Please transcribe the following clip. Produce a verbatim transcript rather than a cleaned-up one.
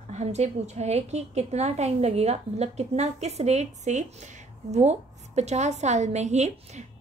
हमसे पूछा है कि कितना टाइम लगेगा, मतलब कितना, किस रेट से वो पचास साल में ही।